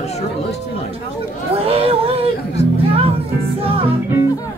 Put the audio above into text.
Short list tonight. Way, way down inside.